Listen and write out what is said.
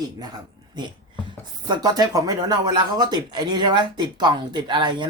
อีกนะครับ นี่สกอตเทปของแมคโดนัลล์เวลาเขาก็ติดไอ้นี่ใช่ไหมติดกล่องติดอะไรเงี้ย